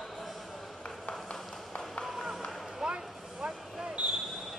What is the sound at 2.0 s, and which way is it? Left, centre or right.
Run, centre.